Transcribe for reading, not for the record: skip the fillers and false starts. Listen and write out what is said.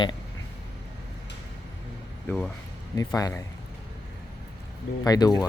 ดูนี่ไฟอะไร ไฟดู